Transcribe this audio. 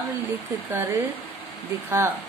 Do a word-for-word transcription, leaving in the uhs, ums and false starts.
लिख कर दिखा।